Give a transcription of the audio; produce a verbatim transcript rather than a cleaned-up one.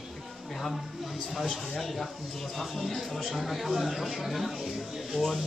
Wir haben es falsch gelernt, wir dachten, sowas machen wir nicht, aber scheinbar kann man dann doch schon hin. Und